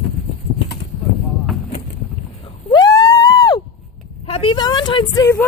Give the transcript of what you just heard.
Woo! Happy Valentine's Day,